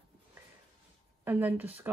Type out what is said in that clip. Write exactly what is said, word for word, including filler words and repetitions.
And then just go.